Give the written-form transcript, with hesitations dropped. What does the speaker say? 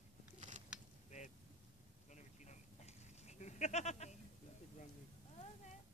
Babe, don't ever cheat on me. Stick around me. Okay.